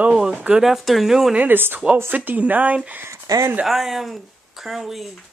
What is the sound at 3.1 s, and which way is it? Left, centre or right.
Speech, right.